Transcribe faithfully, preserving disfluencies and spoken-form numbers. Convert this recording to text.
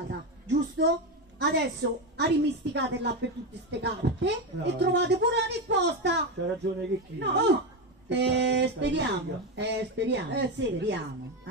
Giusto? Adesso arimisticate là per tutte queste carte Bravo. E trovate pure la risposta. C'ha ragione che chi? No, Oh. Eh, speriamo, eh, speriamo, Eh, sì. speriamo.